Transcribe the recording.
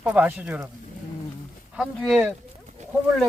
법 아시죠, 여러분? 한두에 홈을 내.